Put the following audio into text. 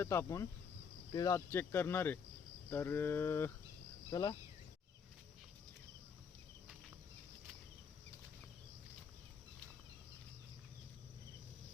आपण ते आज चेक करणार आहे. तर चला.